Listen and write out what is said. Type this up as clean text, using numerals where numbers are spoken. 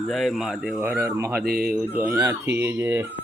જય મહાદેવ, હર હર મહાદેવ. જો અહીંયાથી જે.